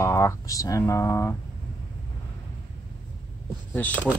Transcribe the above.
Box, and this is what